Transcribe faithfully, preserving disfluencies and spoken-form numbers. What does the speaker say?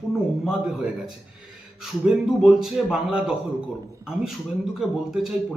উন্মাদ হয়ে গেছে। শুভেন্দু বলছে বাংলা দখল করব। আমি শুভেন্দুকে বলতে চাই।